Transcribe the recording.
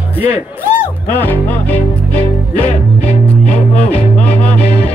Yeah. Yeah. Oh, oh.